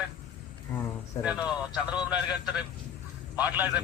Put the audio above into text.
సరే. నేను చంద్రబాబు నాయుడు గారితో రేపు మాట్లాడి.